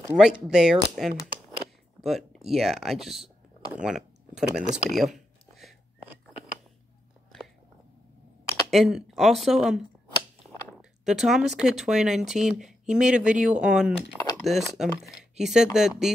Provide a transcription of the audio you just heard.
Right there, but yeah, I just want to put them in this video. And also, the Thomas Kid 2019, he made a video on this. He said that